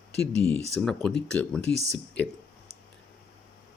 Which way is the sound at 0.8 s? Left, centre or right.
Centre.